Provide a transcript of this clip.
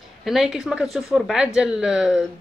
هنايا كيف ما كتشوفوا ربعه ديال.